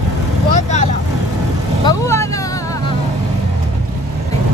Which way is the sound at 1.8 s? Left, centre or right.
Centre.